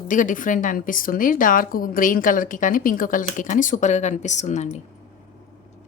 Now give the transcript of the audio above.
కొద్దిగా డిఫరెంట్ అనిపిస్తుంది. Dark green కలర్కి కానీ పింక్ కలర్కి కానీ సూపర్గా కనిపిస్తుందండి.